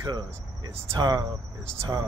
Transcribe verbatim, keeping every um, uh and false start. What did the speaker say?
Cause it's time, it's time.